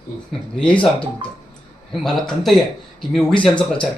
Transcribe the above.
हेही सांगतो मुद्दा. मला खंतही आहे की मी उगीच यांचा प्रचार.